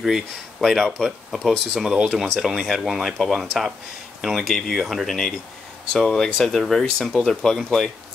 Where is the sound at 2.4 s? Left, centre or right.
Centre.